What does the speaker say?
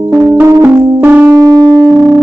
(no speech)